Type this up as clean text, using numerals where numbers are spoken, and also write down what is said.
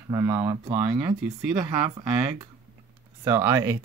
My mom applying it. You see the half egg? So I ate.